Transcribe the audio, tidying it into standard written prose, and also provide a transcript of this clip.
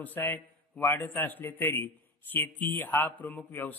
व्यवसाय वाढत असले तरी शेती हा प्रमुख व्यवसाय.